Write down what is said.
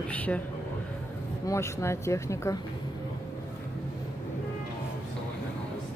Вообще мощная техника.